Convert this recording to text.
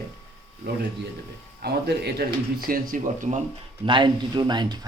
লোডে দিয়ে দেবে। আমাদের এটার ইফিসিয়েন্সি বর্তমান 90 to 95।